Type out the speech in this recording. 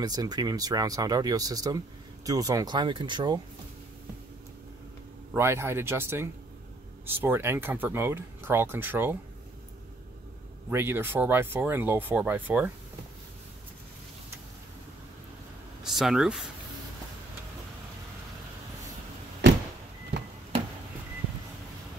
It's in premium surround sound audio system, dual zone climate control, ride height adjusting, sport and comfort mode, crawl control, regular 4x4 and low 4x4, sunroof.